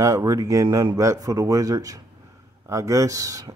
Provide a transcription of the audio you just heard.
Not really getting nothing back for the Wizards. I guess.